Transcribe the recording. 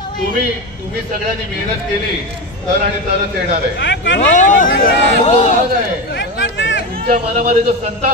तुम्ही सगळ्यांनी मेहनत केली तर आणि तरच येणार आहे. जो राग आहे तुमच्या मनामध्ये, जो संताप.